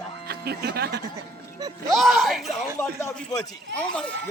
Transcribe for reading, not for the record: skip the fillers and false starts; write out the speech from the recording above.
அவன் பாட்டு தான் அப்படி போச்சு. அவன் பாட்டு.